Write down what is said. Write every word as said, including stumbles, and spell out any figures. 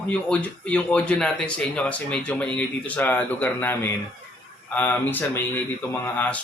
Yung audio, yung audio natin sa inyo kasi medyo maingay dito sa lugar namin. Ah, minsan maingay dito mga aso.